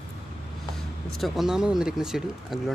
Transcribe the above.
First ഒന്നാമത് വന്നിരിക്കുന്ന ചെടി.